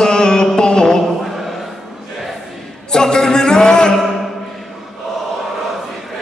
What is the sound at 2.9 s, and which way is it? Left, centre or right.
Music, left.